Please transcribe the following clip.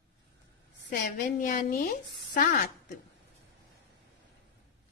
7 यानी 7।